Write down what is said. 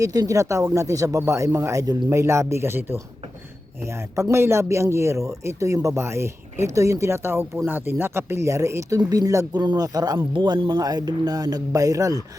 Ito yung tinatawag natin sa babae, mga idol, may labi kasi ito. Ayan. Pag may labi ang yero, ito yung babae. Ito yung tinatawag po natin na kapilyari. Ito yung binlag ko nung nakaraang buwan, mga idol, na nag-viral.